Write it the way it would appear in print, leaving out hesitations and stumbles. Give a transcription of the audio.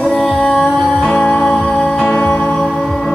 Love.